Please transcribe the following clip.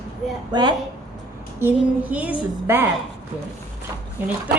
Wet in his bed. Unit 3.